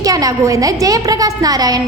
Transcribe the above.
ാനാകൂ എന്ന് ജയപ്രകാശ് നാരായൺ.